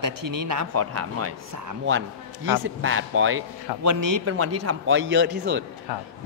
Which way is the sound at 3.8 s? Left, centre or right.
Right.